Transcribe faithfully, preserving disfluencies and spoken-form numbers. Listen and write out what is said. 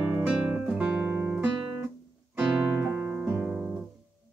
(no speech)